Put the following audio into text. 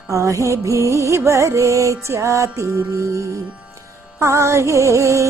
आहे भीवरे चातिरी आहे.